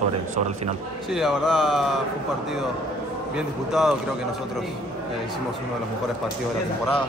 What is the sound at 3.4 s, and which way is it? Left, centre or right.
Speech, centre.